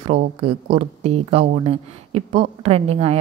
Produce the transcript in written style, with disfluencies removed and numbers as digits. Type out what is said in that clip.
Frock, kurti, gown, ഇപ്പോൾ ട്രെൻഡിങ്ങായ.